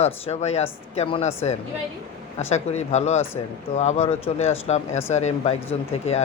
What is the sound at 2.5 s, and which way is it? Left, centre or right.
Speech, left.